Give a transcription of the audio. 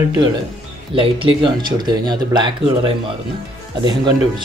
ലൈറ്റിലേക്ക് കാണിച്ചു കൊടുത്തു കഴിഞ്ഞാൽ അത് ബ്ലാക്ക് കളറായി മാറുന്ന അദ്ദേഹം കണ്ടുപിടിച്ചു.